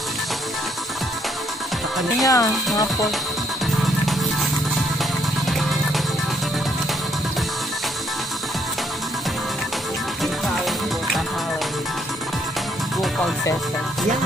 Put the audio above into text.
Kanya, mga po. Buko session.